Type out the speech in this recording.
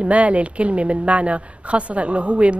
ما للكلمة من معنى، خاصة أنه هو.